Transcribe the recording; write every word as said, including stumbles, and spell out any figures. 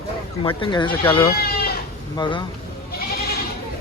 मटण घेण्यासाठी आलो बघा.